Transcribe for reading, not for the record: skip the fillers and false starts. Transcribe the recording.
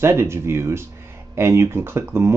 Percentage views, and you can click the